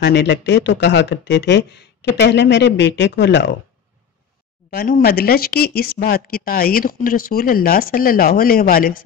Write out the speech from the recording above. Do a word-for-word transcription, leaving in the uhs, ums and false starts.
आने लगते तो कहा करते थे कि पहले मेरे बेटे को लाओ। बनु मुदलिज की इस बात की तायीद खुद रसूल अल्लाह सल्लल्लाहु अलैहि।